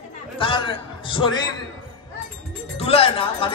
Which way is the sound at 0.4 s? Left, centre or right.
Centre.